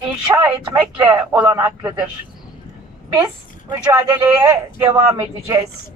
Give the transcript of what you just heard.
İnşa etmekle olanaklıdır. Biz mücadeleye devam edeceğiz.